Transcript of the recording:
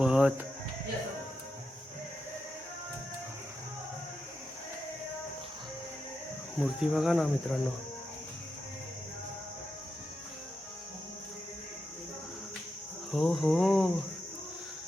मूर्ती बघा ना मित्रांनो. हो हो.